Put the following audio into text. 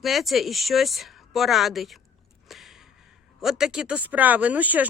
І щось порадить. От такі то справи. Ну що ж.